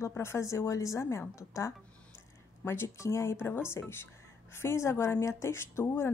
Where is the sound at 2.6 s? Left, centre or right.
Left.